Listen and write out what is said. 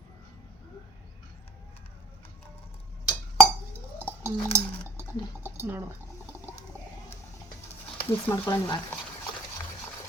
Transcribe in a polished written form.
ನೋಡುವ, ಮಿಕ್ಸ್ ಮಾಡ್ಕೊಳ್ಳೋಣ ಇವಾಗ.